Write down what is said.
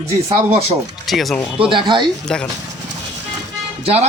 জি, subwoofer সহ। ঠিক আছে মামা। তো দেখাই। দেখান। যারা।